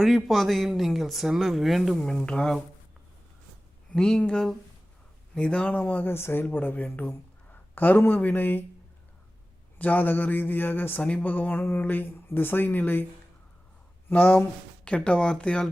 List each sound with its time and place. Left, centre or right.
0.0 s speech: centre
2.0 s speech: centre
3.9 s speech: centre
5.3 s a man's voice: left
6.1 s a man's voice: left
9.7 s a man's voice: left
11.0 s a man's voice: left
14.1 s a man's voice: left
14.8 s speech: left